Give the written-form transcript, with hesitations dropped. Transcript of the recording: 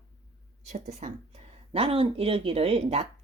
셔트 3. 나는 이르기를.